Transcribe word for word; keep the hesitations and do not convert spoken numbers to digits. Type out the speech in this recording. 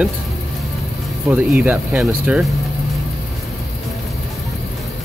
For the E V A P canister.